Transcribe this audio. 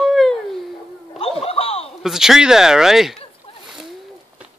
There's a tree there, eh?